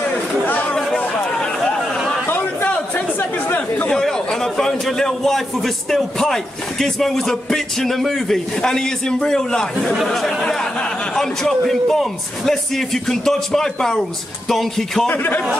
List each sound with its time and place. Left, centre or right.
0.7 s chatter: centre
2.2 s chatter: left
3.9 s a man's voice: centre
9.9 s music: centre
10.4 s a man's voice: centre
14.5 s music: centre
15.0 s a man's voice: left